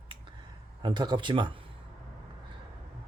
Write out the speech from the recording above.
안타깝지만.